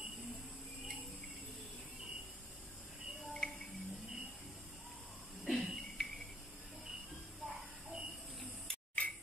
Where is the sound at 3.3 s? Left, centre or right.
Centre.